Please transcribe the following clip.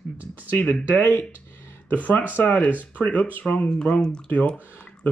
See the date. The front side is pretty, oops, wrong deal. The